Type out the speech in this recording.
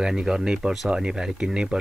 लगानी गर्नै पर्छ, अनिवार्य किन्नै पर्छ।